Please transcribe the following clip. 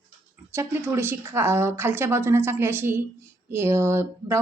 चकली थोडीशी खालच्या बाजूने चांगली अशी ब्राऊन.